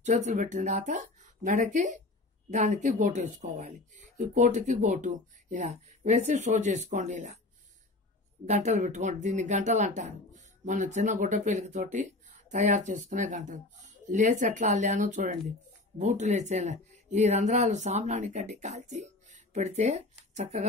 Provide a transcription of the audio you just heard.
చేతులు పెట్టిన తర్వాత మెడకి దానికి గోటు వేసుకోవాలి. ఈ కోటుకి గోటు ఇలా వేసి షో చేసుకోండి. ఇలా గంటలు పెట్టుకోండి. దీన్ని గంటలు అంటారు. మనం చిన్న గుడ్డ పేలికతోటి తయారు చేసుకునే గంటలు. లేసి ఎట్లా అల్లానో చూడండి. బూటు లేసేలా ఈ రంధ్రాలు సాంబ్రాణి కడ్డి కాల్చి పెడితే చక్కగా.